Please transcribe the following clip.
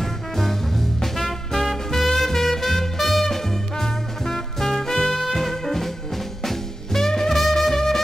(no speech)